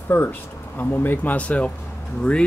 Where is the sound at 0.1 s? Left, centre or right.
Left.